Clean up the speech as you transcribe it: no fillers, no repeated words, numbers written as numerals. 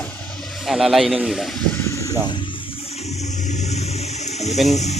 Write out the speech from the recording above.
งานละไร่หนึ่งอยู่แล้วพี่น้อง อันนี้เป็น